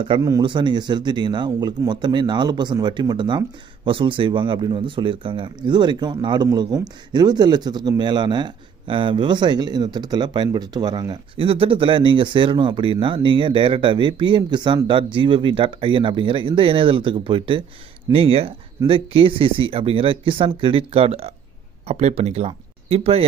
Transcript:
கடன் முழுசாக நீங்கள் செலுத்திட்டீங்கன்னா உங்களுக்கு மொத்தமே 4% வட்டி மட்டும்தான் வசூல் செய்வாங்க அப்படின்னு வந்து சொல்லியிருக்காங்க. இது வரைக்கும் நாடு முழுக்கும் 27 லட்சத்திற்கும் மேலான விவசாயிகள் இந்த திட்டத்தில் பயன்பட்டுட்டு வராங்க. இந்த திட்டத்தில் நீங்கள் சேரணும் அப்படின்னா நீங்கள் டைரெக்டாகவே pmkisan.gov.in அப்படிங்கிற இந்த இணையதளத்துக்கு போயிட்டு நீங்கள் இந்த KCC அப்படிங்கிற கிசான் credit card apply பண்ணிக்கலாம். இப்போ